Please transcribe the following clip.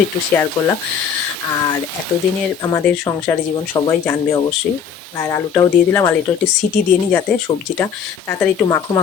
একটু শেয়ার করলাম। আর এতদিনের আমাদের সংসার জীবন সবাই জানবে অবশ্যই। আর আলুটাও দিয়ে দিলাম, আলুটা একটু সিটি দিয়ে নিই যাতে সবজিটা তাড়াতাড়ি একটু মাখো।